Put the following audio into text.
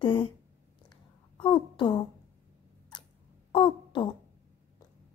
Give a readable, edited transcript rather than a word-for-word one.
Otto, otto.